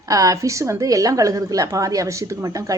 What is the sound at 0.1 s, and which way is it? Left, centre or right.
A woman's voice, right.